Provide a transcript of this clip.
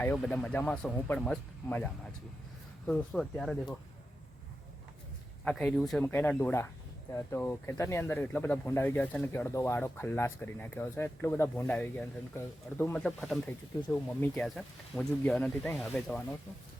આયો બધા મજામાં છો? હું પણ મસ્ત મજામાં છું. તો દોસ્તો, અત્યારે દેખો, આ ખાઈ રહ્યું છે મકાઈના ડોળા. તો ખેતરની અંદર એટલા બધા ભૂંડ આવી ગયા છે ને કે અડધો વાડો ખલ્લાસ કરી નાખ્યો છે. એટલો બધા ભૂંડ આવી ગયા છે કે અડધું મતલબ ખતમ થઈ ચૂક્યું છે એવું મમ્મી કહે છે. હું હજુ ગયો નથી ત્યાં, હવે જવાનો છું.